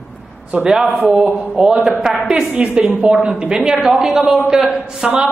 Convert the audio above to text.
So therefore, all the practice is the important thing. When we are talking about the